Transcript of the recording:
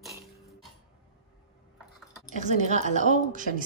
איך זה נראה על העור כשאני